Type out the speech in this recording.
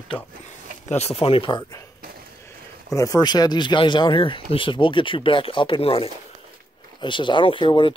Up. That's the funny part. When I first had these guys out here, they said, we'll get you back up and running. I says, I don't care what it